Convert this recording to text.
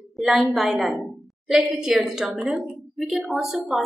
line by line. Let me clear the terminal. We can also pass